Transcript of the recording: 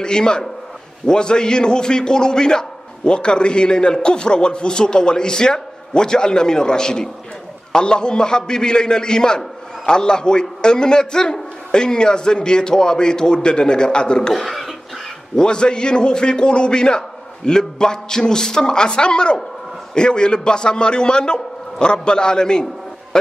الإيمان وزينه في قلوبنا وكره إلينا الكفر والفسوق والعصيان واجعلنا من الراشدين። اللهم حبب إلينا الإيمان፣ አላህ ሆይ እምነትን እኛ ዘንድ የተዋበ የተወደደ ነገር አድርገው። وزينه في قلوبنا፣ ልባችን ውስጥም አሳምረው። ይሄው የልብ አሳማሪው ማን ነው? رب العالمين።